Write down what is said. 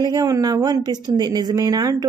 ఉన్నావు అనిపిస్తుంది, నిజమేనా అంటూ.